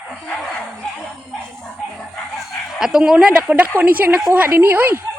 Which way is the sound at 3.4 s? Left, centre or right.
Centre.